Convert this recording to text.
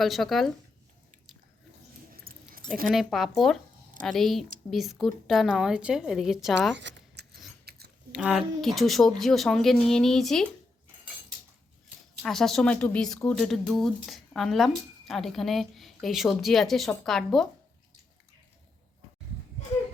সকাল সকাল এখানে পাঁপড় আর এই বিস্কুটটা নেওয়া হয়েছে, এদিকে চা আর কিছু সবজিও সঙ্গে নিয়ে নিয়েছি। আসার সময় একটু বিস্কুট, একটু দুধ আনলাম। আর এখানে এই সবজি আছে, সব কাটবো।